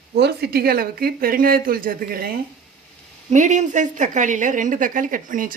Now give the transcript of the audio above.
ஒரு சிட்டிகை அளவுக்கு பெருங்காயத்தூள் சேர்த்துக்கிறேன். மீடியம் சைஸ் தக்காளியில் 2 தக்காளி கட் பண்ணி.